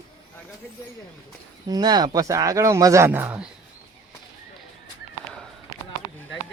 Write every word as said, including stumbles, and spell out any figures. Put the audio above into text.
ના, પછી આગળ મજા ના આવે.